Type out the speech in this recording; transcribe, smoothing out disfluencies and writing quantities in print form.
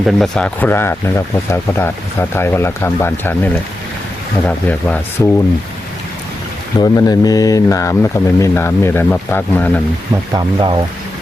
เป็นภาษาโคราชนะครับ ภาษาโคราชภาษาไทยวันละคำบานชันนี่แหละ นะครับเรียกว่าซูน โดยมันไม่มีหนามนะครับไม่มีหนามมีอะไรมาปักมานั่นมาปั๊มเรา